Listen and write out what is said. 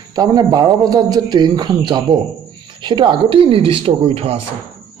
তাৰমানে 12 বজাত যে ট্ৰেইনখন যাব, সেইটো আগতেই নিৰ্দিষ্ট কৰি থোৱা আছে।